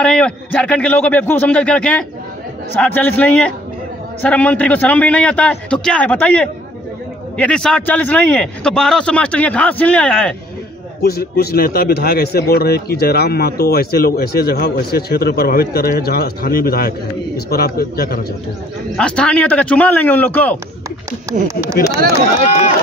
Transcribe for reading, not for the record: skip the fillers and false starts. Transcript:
रहे हैं, झारखंड के लोगों को बेवकूफ समझ के रखे हैं। 60-40 नहीं है, श्रम मंत्री को शर्म भी नहीं आता है तो क्या है बताइए। यदि 60-40 नहीं है तो 1200 मास्टर यहाँ घास छीलने आया है। कुछ नेता विधायक ऐसे बोल रहे हैं कि जयराम महतो ऐसे लोग ऐसे जगह ऐसे क्षेत्र में प्रभावित कर रहे हैं जहां स्थानीय विधायक हैं। इस पर आप क्या कहना चाहते हैं? स्थानीय तो चुमा लेंगे उन लोग को।